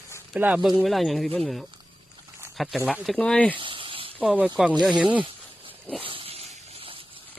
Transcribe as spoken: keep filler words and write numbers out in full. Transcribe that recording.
เวลาเบิ่งเวลาอย่างที่มันน่ะ ขัดจังหวะจักหน่อย พอไว้กล้องเดี๋ยวเห็น